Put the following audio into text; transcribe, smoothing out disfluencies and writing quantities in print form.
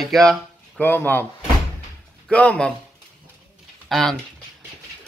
Go. Come on. Come on. And.